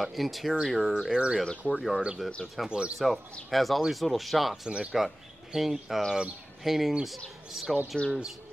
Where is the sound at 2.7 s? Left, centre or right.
Right.